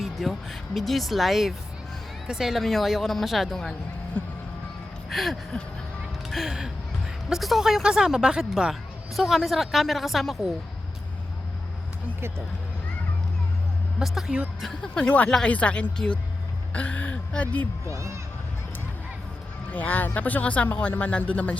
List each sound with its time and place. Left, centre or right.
0.0 s speech: centre
5.0 s speech: centre
14.0 s speech: centre
14.8 s a woman's voice: centre
19.7 s a woman's voice: left